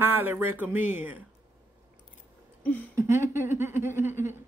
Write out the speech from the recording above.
Highly recommend.